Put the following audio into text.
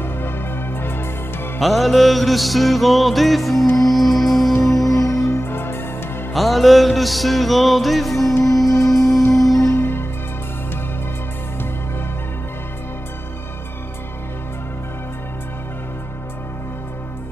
À l'heure de ce rendez-vous, à l'heure de ce rendez-vous.